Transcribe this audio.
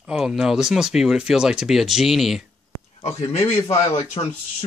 Oh no, this must be what it feels like to be a genie. Okay, maybe if I like turn